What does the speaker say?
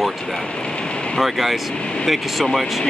Forward to that. All right, guys, thank you so much.